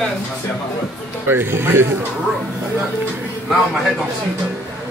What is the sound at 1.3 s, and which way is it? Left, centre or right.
Speech, right.